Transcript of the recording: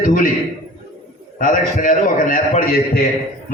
ధూళి రాధాకృష్ణ గారు ఒకరిని ఏర్పాటు చేస్తే.